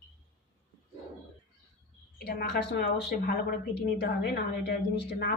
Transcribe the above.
এটা মাখার সময় অবশ্যই ভালো করে ফেটিয়ে নিতে হবে, নাহলে এটা জিনিসটা না।